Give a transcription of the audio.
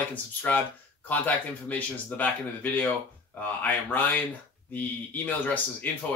Like and subscribe. Contact information is at the back end of the video. I am Ryan. The email address is info